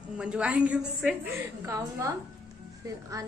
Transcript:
मंजवाएंगे उससे काम वाम। फिर आने।